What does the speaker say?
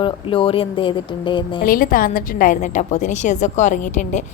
Lorry എന്ത് ചെയ്തിട്ടുണ്ട് എന്ന് വെളിയിൽ താന്നിട്ടുണ്ടായിരുന്നു കേട്ടോ. അപ്പോൾ അതിന് ഷെസൊക്കെ ഉറങ്ങിയിട്ടുണ്ട്.